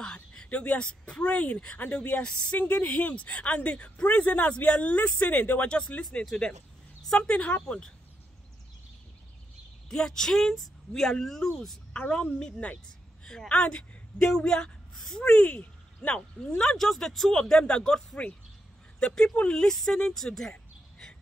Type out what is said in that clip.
They were praying and they were singing hymns, and the prisoners were listening. They were just listening to them. Something happened. Their chains were loose around midnight. And they were free. Now, not just the two of them that got free, the people listening to them.